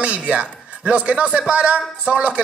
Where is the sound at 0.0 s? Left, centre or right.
Right.